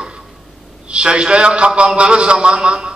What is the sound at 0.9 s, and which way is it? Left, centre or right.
A man's voice, right.